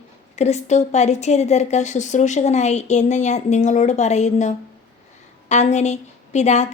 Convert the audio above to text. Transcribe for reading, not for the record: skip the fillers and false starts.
ക്രിസ്തു പരിച്ഛേദിതർക്ക് ശുശ്രൂഷകനായി എന്ന് ഞാൻ നിങ്ങളോട് പറയുന്നു. അങ്ങനെ.